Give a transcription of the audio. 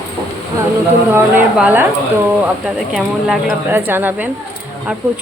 নতুন ধরনের বালা। তো আপনাদের কেমন লাগলো আপনারা জানাবেন। আর প্রচুর।